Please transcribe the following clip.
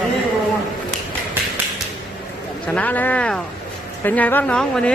ชนะแล้ว เป็นไงบ้างน้องวันนี้